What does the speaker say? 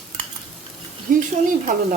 ভীষণই ভালো লাগে।